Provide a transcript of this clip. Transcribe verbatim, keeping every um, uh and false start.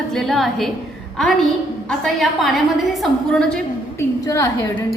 घातलेलं आहे आणि आता या पाण्यामध्ये हे संपूर्ण जे टिंचर आहे.